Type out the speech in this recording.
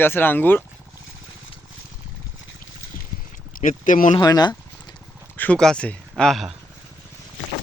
গাছের আঙ্গুর এতে মনে হয় না সুখ আছে। আহা।